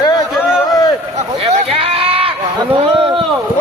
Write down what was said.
એ ભૈયા.